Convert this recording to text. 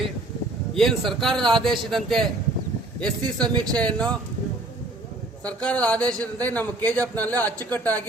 ಏನು ಸರ್ಕಾರದ ಆದೇಶದಂತೆ SC ಸಮೀಕ್ಷೆಯನ್ನು ಸರ್ಕಾರದ ಆದೇಶದಂತೆ ನಮ್ಮ ಕೆಜಿಎಫ್ನಲ್ಲಿ ಅಚ್ಚುಕಟ್ಟಾಗಿ.